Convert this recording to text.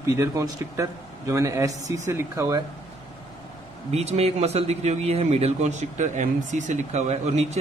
Superior constrictor जो मैंने SC से लिखा हुआ है। बीच में एक मसल दिख रही होगी, यह है middle constrictor, MC से लिखा हुआ है, और नीचे।